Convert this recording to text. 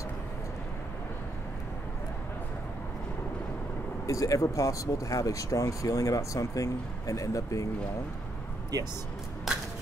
Is it ever possible to have a strong feeling about something and end up being wrong? Yes.